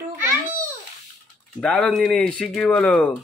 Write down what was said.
দারুণ জিনিস, শিগগির বলো।